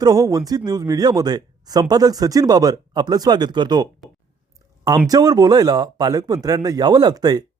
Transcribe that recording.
हो, वंचित न्यूज मीडियामध्ये संपादक सचिन बाबर आपलं स्वागत करतो. आमच्यावर बोलायला पालकमंत्र्यांना यावं लागतंय.